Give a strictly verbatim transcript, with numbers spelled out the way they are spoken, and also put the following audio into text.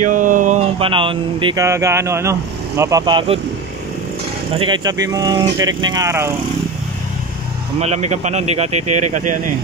Yung panahon, hindi ka gaano ano, mapapagod. Kasi kahit sabi mong tirik ng araw, kung malamig ang panahon, hindi ka titirik kasi ano eh.